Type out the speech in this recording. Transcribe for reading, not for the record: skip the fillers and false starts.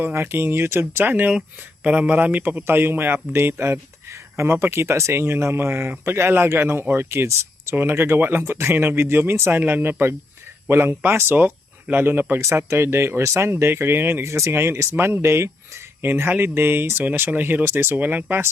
Ang aking YouTube channel para marami pa po tayong may update at mapakita sa inyo na mga pag-aalaga ng orchids. So nagagawa lang po tayo ng video minsan, lalo na pag walang pasok, lalo na pag Saturday or Sunday, kagaya ngayon, kasi ngayon is Monday and holiday, so National Heroes Day, so walang pasok.